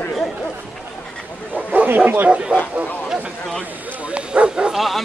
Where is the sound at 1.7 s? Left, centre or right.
Right.